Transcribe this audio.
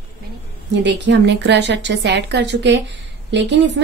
ये देखिए हमने क्रश अच्छे से ऐड कर चुके हैं, लेकिन इसमें।